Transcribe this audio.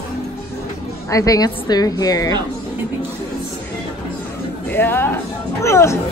I think it's through here. Yeah.